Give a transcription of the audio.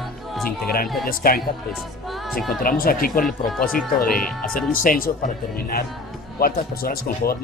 Los integrantes de Skanska, pues nos encontramos aquí con el propósito de hacer un censo para determinar cuántas personas conforman.